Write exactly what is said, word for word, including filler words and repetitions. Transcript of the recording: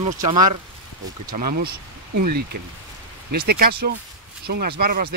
Chamar, ou que chamamos, un líquen. Neste caso, son as barbas de